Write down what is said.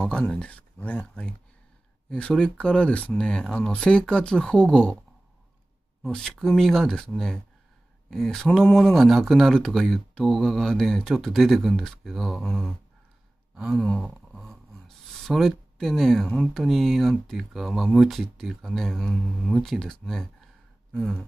わかんないんですけどね。はい。それからですね、生活保護の仕組みがですね、そのものがなくなるとかいう動画がね、ちょっと出てくるんですけど、それってね、本当になんていうか、まあ、無知っていうかね、無知ですね。